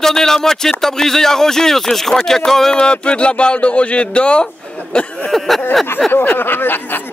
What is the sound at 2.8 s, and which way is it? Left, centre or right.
Speech, left.